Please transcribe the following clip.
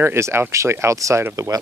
Is actually outside of the wetland.